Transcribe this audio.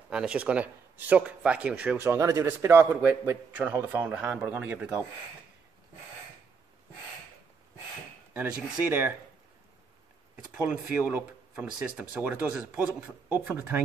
And it's just going to suck vacuum through. So I'm going to do this a bit awkward with trying to hold the phone in the hand, but I'm going to give it a go. And as you can see there, it's pulling fuel up from the system. So what it does is it pulls it up from the tank.